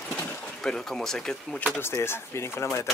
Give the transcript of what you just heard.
Pero como sé que muchos de ustedes vienen con la maleta.